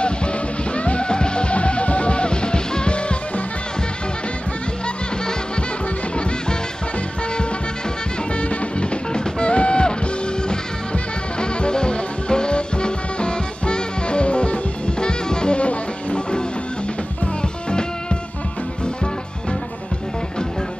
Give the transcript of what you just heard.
(no speech)